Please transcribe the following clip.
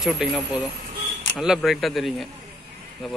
விட்டிங்கன்னா போதும், நல்லா பிரைட்டாக தெரியுங்க. இந்த.